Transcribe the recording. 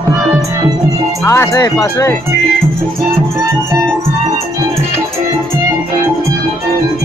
Awas, bos.